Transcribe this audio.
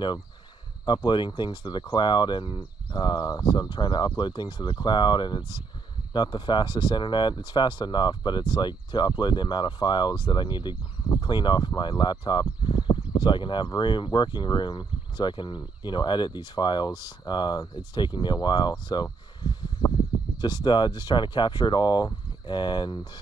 Uploading things to the cloud, and so I'm trying to upload things to the cloud, and it's not the fastest internet. It's fast enough, but it's like to upload the amount of files that I need to clean off my laptop so I can have room, working room, so I can, edit these files. It's taking me a while, so just trying to capture it all and